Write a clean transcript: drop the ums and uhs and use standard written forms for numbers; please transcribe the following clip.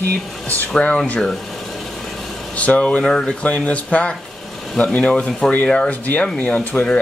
Scrounger. So in order to claim this pack, let me know within 48 hours. DM me on Twitter